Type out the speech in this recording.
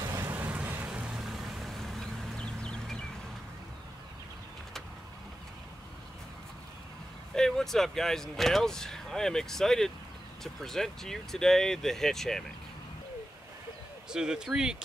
Hey, what's up, guys and gals? I am excited to present to you today the Hitch Hammock. So the three